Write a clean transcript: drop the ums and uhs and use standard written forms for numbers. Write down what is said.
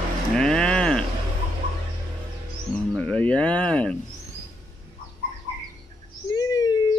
Nah. Muhammad Rayyan.